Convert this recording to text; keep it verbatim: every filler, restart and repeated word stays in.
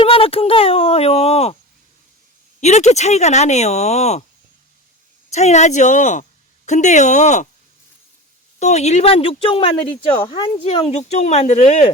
얼마나 큰가요? 요. 이렇게 차이가 나네요. 차이 나죠? 근데요, 또 일반 육종 마늘 있죠? 한지형 육종 마늘을.